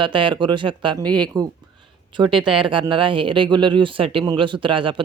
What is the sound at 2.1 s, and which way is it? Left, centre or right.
Speech, right.